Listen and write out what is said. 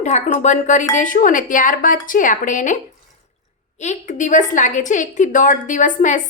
ઢાંકણું બંધ કરી દઈશું અને ત્યારબાદ છે આપણે એને એક દિવસ લાગે છે, 1થી 1.5 દિવસમાં એ.